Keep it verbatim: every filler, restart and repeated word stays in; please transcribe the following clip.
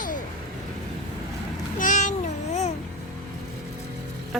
Nano.